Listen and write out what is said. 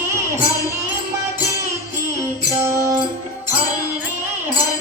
हरणे माझे चित्त, हरणे.